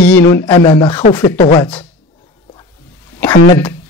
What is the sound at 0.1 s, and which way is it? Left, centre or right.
Speech, centre.